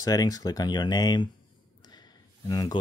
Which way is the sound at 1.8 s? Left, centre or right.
Centre.